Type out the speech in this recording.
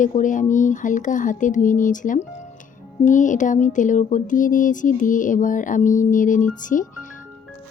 করে আমি হালকা হাতে ধুয়ে নিয়েছিলাম। নিয়ে এটা আমি তেলের উপর দিয়ে দিয়েছি। দিয়ে এবার আমি নেড়ে নিচ্ছি।